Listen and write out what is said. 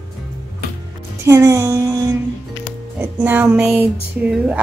Tanan! It now made to